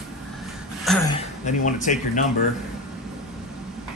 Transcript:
Then you want to take your number.